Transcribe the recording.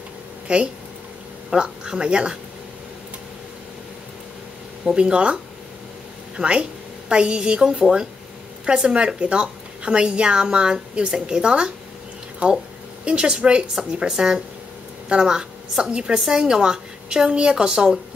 OK，好啦，係咪一啊？冇變過啦，係咪？第二次供款 present value 幾多？係咪20萬要乘幾多咧？好，interest rate 12% 得啦嘛？12% 嘅話，將呢一個數。